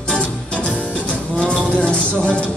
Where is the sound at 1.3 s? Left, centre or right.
Centre.